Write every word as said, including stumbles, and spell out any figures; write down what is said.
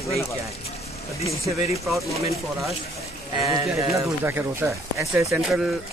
नहीं किया है। This is a very proud moment for us and इतना दूर जाके रोता है। As a central.